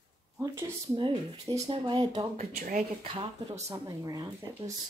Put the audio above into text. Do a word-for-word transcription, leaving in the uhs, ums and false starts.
What just moved? There's no way a dog could drag a carpet or something round. That was...